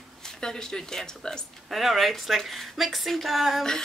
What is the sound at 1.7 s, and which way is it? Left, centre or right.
A woman's voice, centre.